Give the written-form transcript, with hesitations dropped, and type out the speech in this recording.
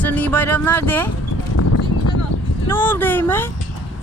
İyi bayramlar de. Ne oldu Eymen?